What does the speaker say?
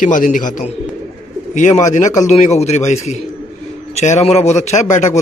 मादिन दिखाता हूँ। ये मादिन है कलदुमी कबूतरी भाई, इसकी चेहरा मुरा बहुत अच्छा है, बैठक बहुत।